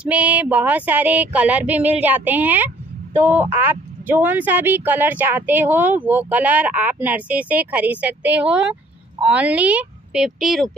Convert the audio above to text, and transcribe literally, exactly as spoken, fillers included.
इसमें बहुत सारे कलर भी मिल जाते हैं, तो आप जोन सा भी कलर चाहते हो वो कलर आप नर्सरी से खरीद सकते हो, only fifty rupees.